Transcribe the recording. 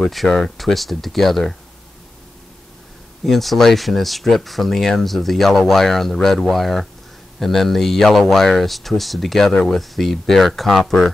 Which are twisted together. The insulation is stripped from the ends of the yellow wire and the red wire, and then the yellow wire is twisted together with the bare copper.